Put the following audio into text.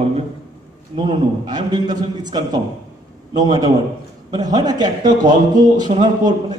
No, no, no, I am doing the film, it's confirm, no matter what. মানে হয় না কি, একটা গল্প শোনার পর মানে।